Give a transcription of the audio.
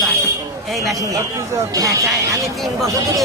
এই মেশিনে। হ্যাঁ, আমি 3 বছর ধরে।